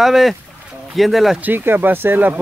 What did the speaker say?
¿Sabe quién de las chicas va a ser la